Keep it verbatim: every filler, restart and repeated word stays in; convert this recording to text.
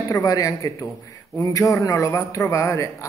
A trovare anche tu. Un giorno lo va a trovare.